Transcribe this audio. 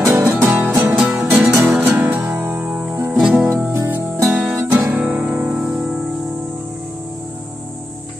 (no speech)